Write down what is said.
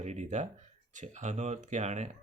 દીધા છે. આનો અર્થ કે આણે.